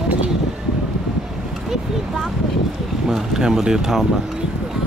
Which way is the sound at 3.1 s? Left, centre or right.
Centre.